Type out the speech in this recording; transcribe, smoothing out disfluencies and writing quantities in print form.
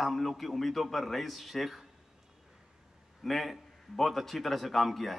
हम लोग की उम्मीदों पर रईस शेख ने बहुत अच्छी तरह से काम किया है।